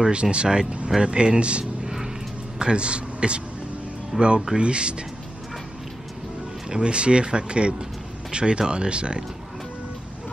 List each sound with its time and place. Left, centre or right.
0.1 s speech: right
4.1 s speech: centre
4.6 s speech: right
6.7 s speech: right